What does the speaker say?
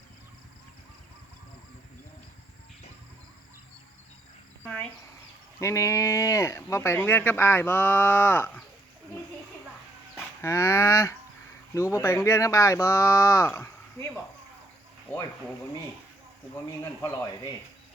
ไหม นี่นี่บ่ไปโรงเรียนกับอ้ายบ่ ฮะ หนูบ่ไปโรงเรียนกับอ้ายบ่ นี่บอก โอ้ยกูบ่มีเงินพอลอยเด้